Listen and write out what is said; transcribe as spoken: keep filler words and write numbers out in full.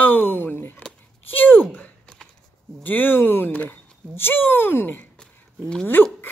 Bone, cube, dune, June, Luke.